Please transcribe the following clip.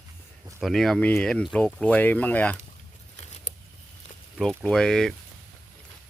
ตอนนี้ก็มีเอ็นปลูกกล้วยมั่งเลยอะ ปลูกกล้วย